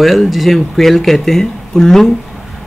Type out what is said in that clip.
कोयल जिसे हम क्वेल कहते हैं, उल्लू।